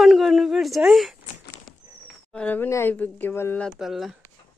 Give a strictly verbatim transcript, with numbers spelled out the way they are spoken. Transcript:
गर्नुपर्छ है। घर पनि आइपुग्यो बल्ल तल्ल।